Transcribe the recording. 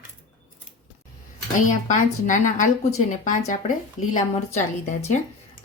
અહીંયા 5 નાના આલકું છે ને 5 આપણે લીલા મરચાં લીધા છે.